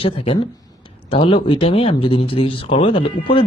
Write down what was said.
থাকেন, তাহলে ওই টাইমে আমি যদি নিচে দিকে স্ক্রল করি, তাহলে উপরের